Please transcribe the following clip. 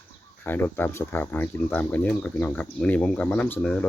ขายรถตามสภาพหากินตามกันเยี่ยมครับพี่น้องครับมื้อนี้ผมก็มานำเสนอรถ